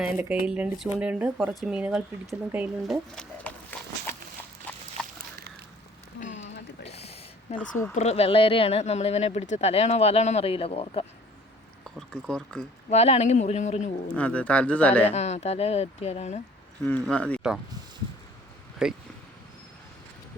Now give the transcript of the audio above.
എന്റെ കയ്യിൽ രണ്ട് ചൂണ്ടയുണ്ട്. കുറച്ച് മീനുകൾ പിടിച്ചതും കയ്യിലുണ്ട്. നല്ല സൂപ്പർ വെള്ളേരയാണ്. നമ്മളിവനെ പിടിച്ച് തലയാണോ വാലാണോ അറിയില്ല, കോർക്കാം. Cork cork. വാലാണെങ്കിൽ മുറിഞ്ഞു മുറിഞ്ഞു പോകും. അതെ, തലത് തല. ആ, തല കെട്ടിയാലാണ്. മതി കേട്ടോ. ഹേയ്.